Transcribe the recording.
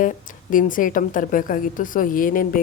ದಿನಸಿ item ತರಬೇಕಾಗಿತ್ತು. So ಏನೇನು ಬೇಕು.